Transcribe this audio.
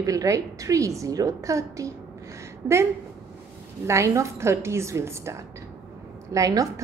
Will write 3 0 30. Then line of 30s will start. Line of